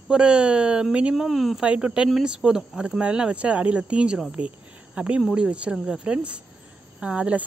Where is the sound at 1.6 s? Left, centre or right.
Centre.